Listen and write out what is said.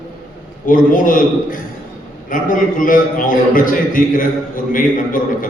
ஒரு மூணு நண்பர்களுக்குள்ள அவங்களோட பிரச்சனையை தீர்க்கிற ஒரு மெயின் நண்பரோட கதை.